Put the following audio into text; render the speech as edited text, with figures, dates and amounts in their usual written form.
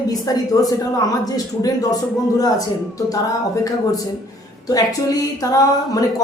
বিস্তারিত সেটা হলো আমার যে স্টুডেন্ট দর্শক বন্ধুরা আছেন, তো তারা অপেক্ষা করছেন। তো অ্যাকচুয়ালি তারা মানে।